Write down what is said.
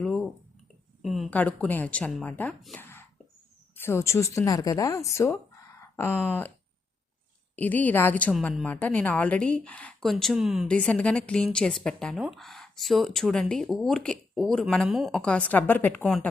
కడుక్కునేయచ్చు అనమాట. సో చూస్తున్నారు కదా. సో ఇది రాగి చెంబు అనమాట. నేను ఆల్రెడీ కొంచెం రీసెంట్గానే క్లీన్ చేసి పెట్టాను. సో చూడండి, ఊరు మనము ఒక స్క్రబ్బర్ పెట్టుకుంటాం.